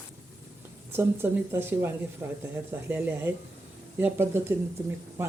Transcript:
चमचमीत असे वांगे फ्राय तयार झालेले आहे. या पद्धतीने तुम्ही.